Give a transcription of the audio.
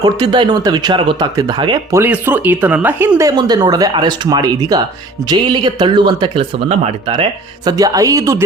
ಕೊಡ್ತಿದ್ದ ಎನ್ನುವಂತ ವಿಚಾರ ಗೊತ್ತಾಗ್ತಿದ್ದ ಹಾಗೆ ಪೊಲೀಸರು ಈತನನ್ನ ಹಿಂದೆ ಮುಂದೆ ನೋಡದೆ ಅರೆಸ್ಟ್ ಮಾಡಿ ಇದೀಗ ಜೈಲಿಗೆ ತಳ್ಳುವಂತ ಕೆಲಸವನ್ನ ಮಾಡಿದ್ದಾರೆ. ಸದ್ಯ 5.